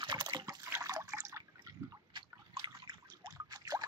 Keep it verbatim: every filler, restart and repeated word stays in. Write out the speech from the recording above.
(no speech)